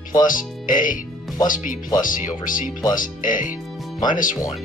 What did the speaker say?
Plus A plus B plus C over C plus A minus 1.